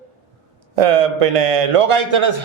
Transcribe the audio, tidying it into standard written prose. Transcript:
പിന്നെ ലോകായുക്തയുടെ